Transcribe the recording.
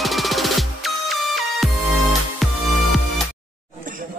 (no speech)